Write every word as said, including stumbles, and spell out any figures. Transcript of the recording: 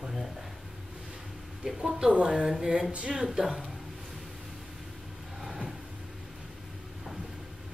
これ。ってことはやね、絨毯。